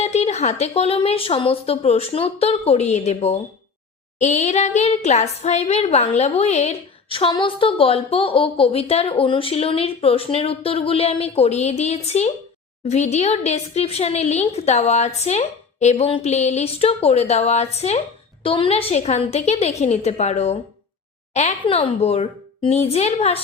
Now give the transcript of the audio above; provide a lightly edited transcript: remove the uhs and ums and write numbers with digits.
কবিতাটির হাতে কলমের সমস্ত প্রশ্ন উত্তর করিয়ে দেব। এর আগের ক্লাস 5-এর বাংলা বইয়ের সমস্ত গল্প ও কবিতার অনুশীলনীর প্রশ্নের উত্তরগুলি আমি করিয়ে দিয়েছি। ভিডিওর ডেসক্রিপশানে লিংক দেওয়া আছে এবং প্লেলিস্টও করে দেওয়া আছে, তোমরা সেখান থেকে দেখে নিতে পারো। 1 নম্বর, নিজের ভাষা।